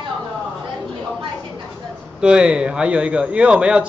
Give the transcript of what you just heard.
人体红外线感测器。对，还有一个，因为我们要。